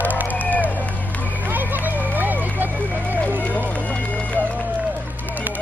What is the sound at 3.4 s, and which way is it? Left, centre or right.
Run, left.